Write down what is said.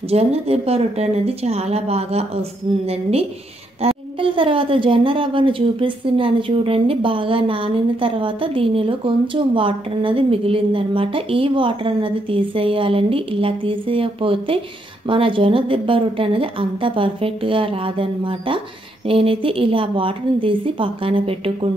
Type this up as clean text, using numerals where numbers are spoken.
జొన్న దిబ్బ రొట్టె అనేది చాలా బాగా వస్తుందండి. గంటల తర్వాత జొన్న రవ్వను చూపిస్తున్నాను చూడండి. బాగా నానిన తర్వాత దీనిలో కొంచెం వాటర్ అన్నది మిగిలిందనమాట. ఈ వాటర్ అన్నది తీసేయాలండి. ఇలా తీసేయకపోతే మన జొన్న దిబ్బ రొట్టె అనేది అంత పర్ఫెక్ట్గా రాదనమాట. నేనైతే ఇలా వాటర్ని తీసి పక్కన పెట్టుకుంటాను.